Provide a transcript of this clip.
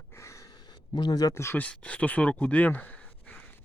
Можна взяти щось 141.